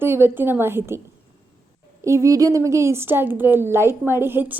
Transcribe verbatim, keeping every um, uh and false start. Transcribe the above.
ಇವತ್ತಿನ ಮಾಹಿತಿ. ಈ ವಿಡಿಯೋ ನಿಮಗೆ ಇಷ್ಟ ಆಗಿದ್ರೆ ಲೈಕ್ ಮಾಡಿ, ಹೆಚ್ಚು.